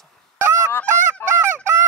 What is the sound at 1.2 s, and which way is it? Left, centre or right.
Honk, left.